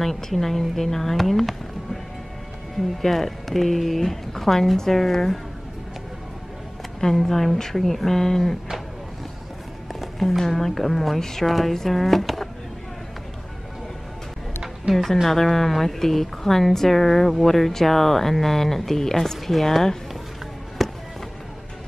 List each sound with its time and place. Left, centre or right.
0.0 s speech: centre
3.0 s speech: centre
7.2 s speech: centre
8.1 s speech: centre
9.9 s music: centre
10.5 s speech: centre
11.4 s speech: centre
14.9 s speech: right
15.2 s speech: centre
20.8 s music: centre